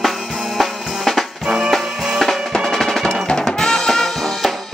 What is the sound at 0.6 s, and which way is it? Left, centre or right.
Drum, centre.